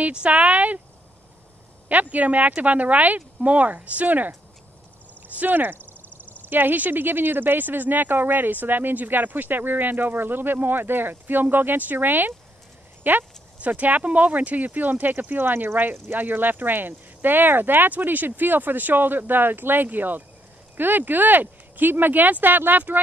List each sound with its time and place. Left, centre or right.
0.1 s speech: right
1.9 s speech: right
5.4 s speech: right